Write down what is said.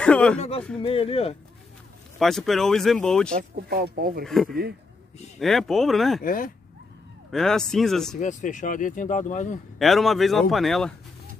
Tem um negócio no meio ali, ó. Pai superou o Usain Bolt. Parece com pólvora aqui, isso aqui. É, pólvora, né? É. É as cinzas. Se tivesse fechado, ele tinha dado mais um. Era uma vez uma panela.